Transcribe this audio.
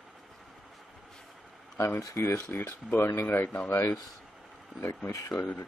I mean seriously, it's burning right now guys. Let me show you the